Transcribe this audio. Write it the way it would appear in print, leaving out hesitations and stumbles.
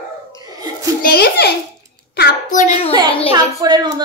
লেগেছে? থাপ্পড়ের মতন লেগেছে। থাপ্পড়ের মতন।